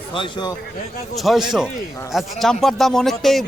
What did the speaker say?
600। 600। আর চাম্পার দাম অনেকটাই।